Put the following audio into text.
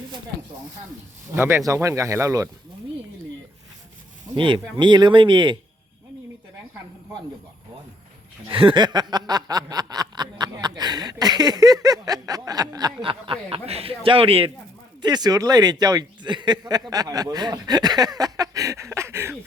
มีแต่แบ่ง2,000 เอาแบ่ง2,000ก็ให้เราโหลด บ่มีอีหลี มีหรือไม่มี ไม่มีมีแต่แบงค์พันท่อนๆอยู่บ่ เจ้านี่ที่สุดเลยนี่เจ้า ก็บ่ให้บ่รอด